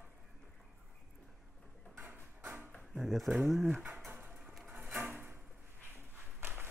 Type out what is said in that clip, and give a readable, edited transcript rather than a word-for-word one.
I got that in there.